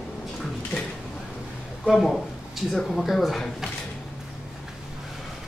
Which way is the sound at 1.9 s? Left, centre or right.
Centre.